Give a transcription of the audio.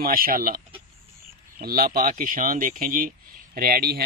माशाअल्लाह, अल्लाह पाक की शान देखें जी, रेडी है।